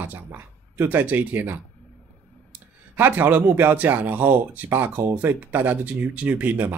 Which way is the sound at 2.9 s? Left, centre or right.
Right.